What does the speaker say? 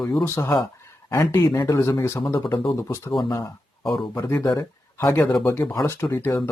ಇವರು ಸಹ ಆಂಟಿ ನೇಟಲಿಸಮ್ಗೆ ಸಂಬಂಧಪಟ್ಟಂತ ಒಂದು ಪುಸ್ತಕವನ್ನ ಅವರು ಬರೆದಿದ್ದಾರೆ. ಹಾಗೆ ಅದರ ಬಗ್ಗೆ ಬಹಳಷ್ಟು ರೀತಿಯಾದಂತಹ.